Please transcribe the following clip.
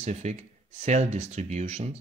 Specific cell distributions.